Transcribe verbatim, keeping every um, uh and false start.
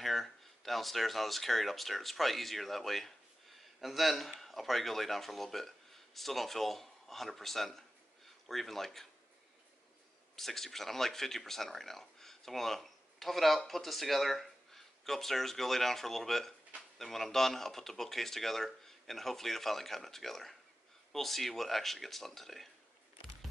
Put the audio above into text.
Here, downstairs, and I'll just carry it upstairs. It's probably easier that way. And then I'll probably go lay down for a little bit. Still don't feel a hundred percent or even like sixty percent. I'm like fifty percent right now. So I'm gonna tough it out, put this together, go upstairs, go lay down for a little bit. Then when I'm done, I'll put the bookcase together and hopefully the filing cabinet together. We'll see what actually gets done today.